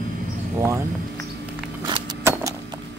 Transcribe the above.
One.